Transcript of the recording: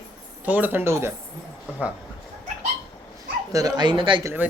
थोडं थंड होऊ द्या. हां, तर आईनं काय केलं?